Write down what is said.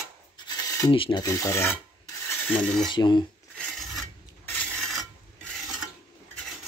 Finish natin para madulas yung.